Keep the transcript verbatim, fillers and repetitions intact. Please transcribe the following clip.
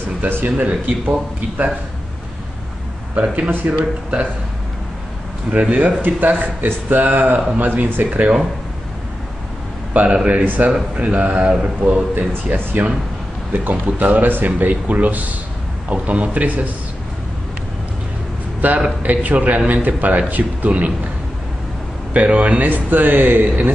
Presentación del equipo KeyTag. ¿Para qué nos sirve KeyTag? En realidad KeyTag está, o más bien se creó para realizar la repotenciación de computadoras en vehículos automotrices. Está hecho realmente para chip tuning, pero en este, en